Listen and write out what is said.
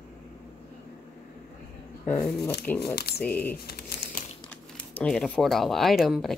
I'm looking, let's see. I got a $4 item, but I